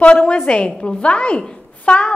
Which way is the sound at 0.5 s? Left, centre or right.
Left.